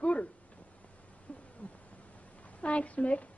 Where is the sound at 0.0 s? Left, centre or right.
Left.